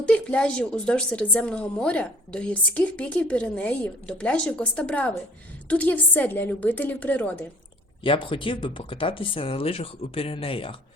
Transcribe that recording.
Золотих пляжів уздовж Середземного моря до гірських піків Піренеїв, до пляжів Коста-Брави. Тут є все для любителів природи. Я б хотів би покататися на лижах у Піренеях.